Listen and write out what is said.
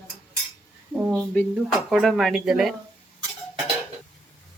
ಬಿಂದು ಪಕೋಡ ಮಾಡಿದ್ದಾಳೆ.